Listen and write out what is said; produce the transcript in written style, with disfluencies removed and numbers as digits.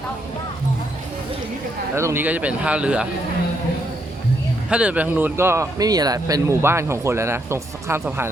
แล้วตรงนี้ก็จะเป็นท่าเรือ ถ้าเดินไปทางนู้นก็ไม่มีอะไร เป็นหมู่บ้านของคนแล้วนะ ตรงข้ามสะพาน